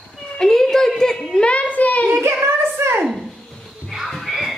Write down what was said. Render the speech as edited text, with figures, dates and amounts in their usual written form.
I need to go get Madison. Yeah, get Madison.